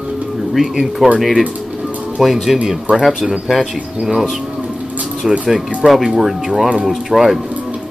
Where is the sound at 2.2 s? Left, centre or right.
Centre.